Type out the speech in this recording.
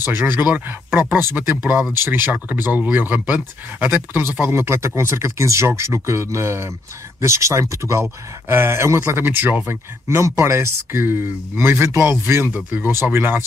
Seja, um jogador para a próxima temporada destrinchar com a camisola do Leão Rampante, até porque estamos a falar de um atleta com cerca de 15 jogos desde que está em Portugal. É um atleta muito jovem, não me parece que numa eventual venda de Gonçalo Inácio